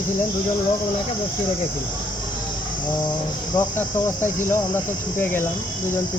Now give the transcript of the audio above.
ছিলেন দুজন লোক, ওনাকে বসিয়ে রেখেছিল। রক্তাক্ত অবস্থায় ছিল। আমরা তো ছুটে গেলাম দুজন।